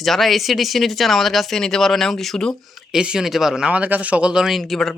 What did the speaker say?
যারা AC DC নিতে চান আমাদের কাছ থেকে নিতে পারবেন, এবং কি শুধু এসিও নিতে পারবেন। আমাদের কাছে সকল ধরনের ইনকিউবেটর।